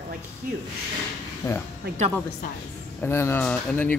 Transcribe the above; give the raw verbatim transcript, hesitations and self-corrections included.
Like huge. Yeah. Like double the size. And then, uh, and then you.